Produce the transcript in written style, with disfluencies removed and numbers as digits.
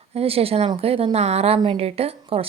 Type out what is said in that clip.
അതിനുശേഷം നമുക്ക് ഇതൊന്ന് ആറാൻ വേണ്ടിയിട്ട് കുറച്ച്.